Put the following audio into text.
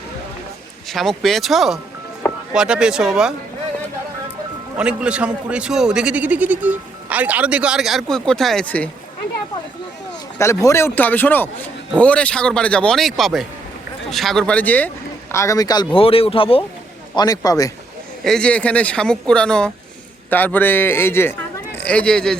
শামুক পেয়েছো? কটা পেয়েছো বাবা? অনেকগুলো শামুক কুড়েছো। দেখি দেখি দেখি দেখি, আর আরো দেখো, আর আর কোথায় আছে? তাহলে ভোরে উঠতে হবে। শোনো, ভোরে সাগর পাড়ে যাবো, অনেক পাবে। সাগর পাড়ে যেয়ে আগামীকাল ভোরে উঠাবো, অনেক পাবে। এই যে এখানে শামুক কুড়ানো, তারপরে এই যে এই যে এই যে।